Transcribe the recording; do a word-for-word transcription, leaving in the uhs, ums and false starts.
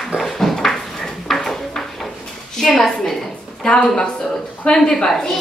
შემასმენეთ, დავიმახსოვროთ, ქვემდებარეში.